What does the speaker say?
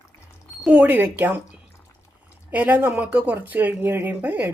മൂടി വയ്ക്കാം. ഇല നമുക്ക് കുറച്ച് കഴിഞ്ഞ് കഴിയുമ്പോൾ.